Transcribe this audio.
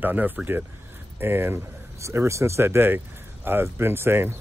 I'll never forget. And ever since that day, I've been saying,